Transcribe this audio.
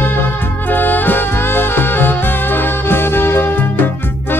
(no speech)